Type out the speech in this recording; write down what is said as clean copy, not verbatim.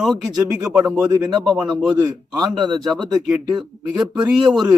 நோக்கி ஜெபிக்கப்படும் போது, விண்ணப்பம் பண்ணும்போது ஆண்டவர் அந்த ஜெபத்தை கேட்டு மிகப்பெரிய ஒரு